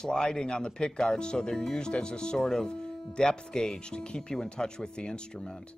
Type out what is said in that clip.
Sliding on the pickguard, so they're used as a sort of depth gauge to keep you in touch with the instrument.